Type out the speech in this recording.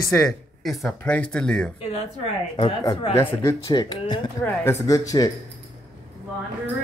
Said it's a place to live. Yeah, that's right. That's right. That's a good check. That's right. That's a good check. Laundry.